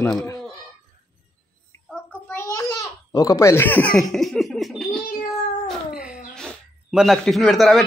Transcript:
ఒక పైలే. మరి నాకు టిఫిన్ పెడతారా?